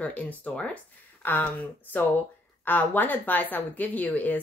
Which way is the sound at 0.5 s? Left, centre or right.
Centre.